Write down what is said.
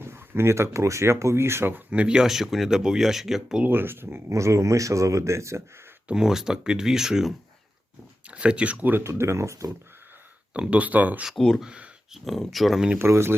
Мені так проще. Я повішав, не в ящику ніде, бо в ящик як положиш, то, можливо, миша заведеться. Тому ось так підвішую. Це ті шкури, тут 90, там до 100 шкур. Вчора мені привезли.